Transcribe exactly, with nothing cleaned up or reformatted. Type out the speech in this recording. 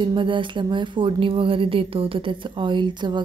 मध्ये असल्यामुळे फोडणी वगैरे देतो, तर त्याचं ऑइलचं.